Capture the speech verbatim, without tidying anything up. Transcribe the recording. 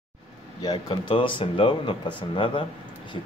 Ya con todos en low no pasa nada.